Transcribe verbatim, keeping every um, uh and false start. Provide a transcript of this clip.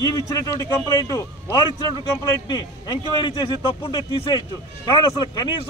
ఈ ఇచ్చినటువంటి కంప్లైంట్, వారు ఇచ్చినటువంటి కంప్లైంట్ ని ఎంక్వైరీ చేసి తప్పుంటే తీసేయచ్చు. కానీ అసలు కనీసం.